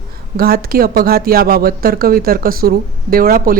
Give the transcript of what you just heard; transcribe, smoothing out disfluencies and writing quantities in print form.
घात की अपघात याबाबत तर्कवितर्क सुरू. देवळा पोलीस.